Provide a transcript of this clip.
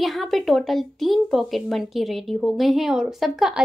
यहाँ पे total 3 pocket बन के रेडी हो गए हैं और सबका।